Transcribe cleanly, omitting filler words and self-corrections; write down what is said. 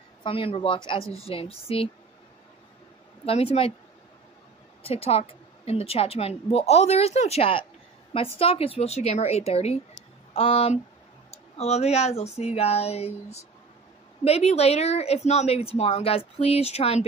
Find me on Roblox as James C. Let me to my TikTok in the chat to my... Well, oh, there is no chat. My stock is Wilshire Gamer 830. I love you guys. I'll see you guys maybe later. If not, maybe tomorrow. And guys, please try and